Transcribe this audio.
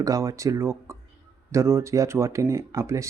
गावाचे लोक दररोज याच वाटेने आपल्या.